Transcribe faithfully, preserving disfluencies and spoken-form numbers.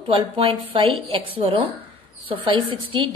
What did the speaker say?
Twelve point five X வரும். So five sixty.